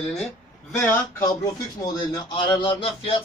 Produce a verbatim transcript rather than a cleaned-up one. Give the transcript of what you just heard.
Veya Kabrofix modelini aralarına fiyat.